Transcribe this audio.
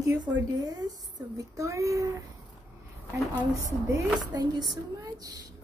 Thank you for this to Victoria, and also this. Thank you so much.